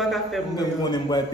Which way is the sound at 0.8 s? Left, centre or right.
Centre.